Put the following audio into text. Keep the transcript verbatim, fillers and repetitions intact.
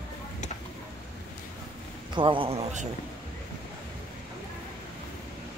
Car loan officer.